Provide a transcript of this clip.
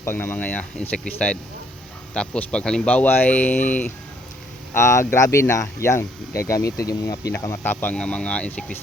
Na mga insecticide. Tapos pag halimbawa ay grabe na, yan, gagamitin yung mga pinakamatapang na mga insecticide.